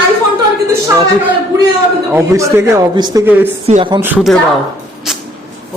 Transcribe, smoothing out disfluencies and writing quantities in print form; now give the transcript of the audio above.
IPhone tone কিন্তু সব একেবারে ঘুরিয়ে দেবো কিন্তু। অফিস থেকে এসছি, এখন শুতে দাও।